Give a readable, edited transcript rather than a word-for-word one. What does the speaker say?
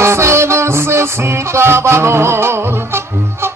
Se necesita valor.